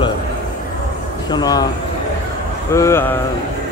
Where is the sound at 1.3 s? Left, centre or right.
Centre.